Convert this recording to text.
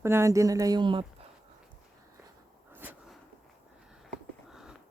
Pa namin dinala yung map.